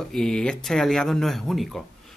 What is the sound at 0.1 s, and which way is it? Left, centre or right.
Speech, centre.